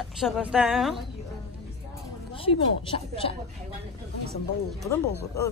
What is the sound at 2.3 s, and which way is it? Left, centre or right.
Speech, left.